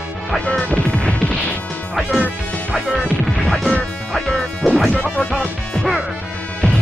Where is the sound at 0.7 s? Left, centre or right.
Left.